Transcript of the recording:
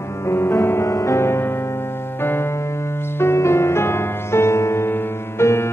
(no speech)